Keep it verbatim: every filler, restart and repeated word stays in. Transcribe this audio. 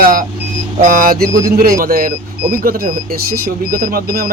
আহ, দীর্ঘদিন ধরে আমাদের অভিজ্ঞতাটা এসছে, সেই অভিজ্ঞতার মাধ্যমে আমরা।